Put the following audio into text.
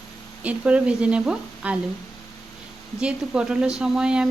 এরপরে ভেজে নেব আলু। যেহেতু পটলের সময় আমি।